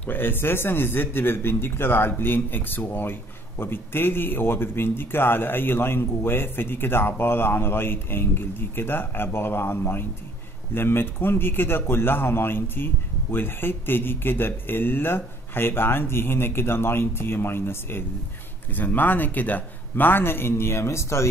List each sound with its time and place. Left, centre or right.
0.0 s speech: left